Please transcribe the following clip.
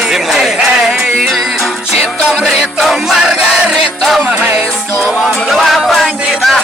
Эй, эй, Читом, Ритом, Маргаритом, мы с кумом два бандита.